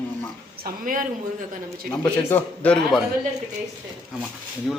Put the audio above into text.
ஆமாம். செம்மையா இருக்கும் முருங்கைக்காய் நம்ம செடி. நம்ம செடி இதோ இருக்கு பாருங்க. லெவல்ல இருக்கு டேஸ்ட். ஆமாம், இவ்வளோ.